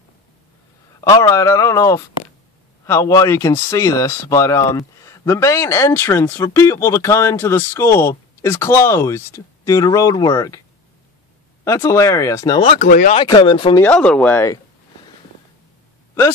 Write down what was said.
Alright, I don't know how well you can see this, but the main entrance for people to come into the school is closed due to road work. That's hilarious. Now, luckily, I come in from the other way. This